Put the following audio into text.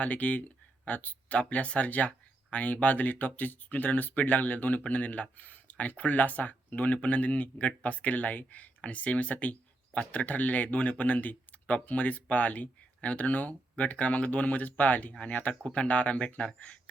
आले की आपल्या सर्जा आणि बादली टॉपची मित्रांनो स्पीड लागलेली दोन्ही पण नंदींना आणि खुल्ला असा दोन्ही पण नंदींनी गट पास केलेला आहे आणि सेमीसाठी पात्र ठरलेले आहे. दोन्ही पण नंदी टॉपमध्येच पळाली आणि मित्रांनो गट क्रमांक 2मध्येच पळाली आणि आता खूप यांना आराम भेटणार.